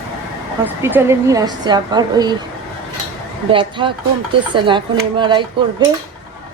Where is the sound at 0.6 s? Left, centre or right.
Centre.